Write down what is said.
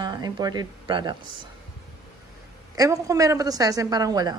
Imported products. Ewan ko kung meron ba ito sa SM, parang wala.